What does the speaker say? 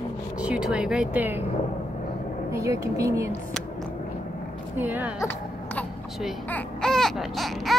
Chew toy right there. At your convenience. Yeah. Should we?